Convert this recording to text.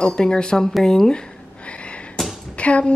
Helping or something. Cabinet.